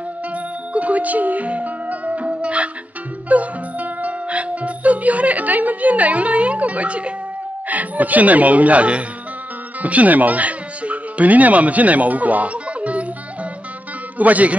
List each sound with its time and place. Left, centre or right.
0.7 s music: right
7.6 s speech: right
14.1 s speech: right